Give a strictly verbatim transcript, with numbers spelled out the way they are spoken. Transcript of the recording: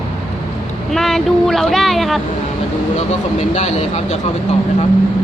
มาดูเราได้นะครับ มาดูแล้วก็คอมเมนต์ได้เลยครับ จะเข้าไปตอบนะครับ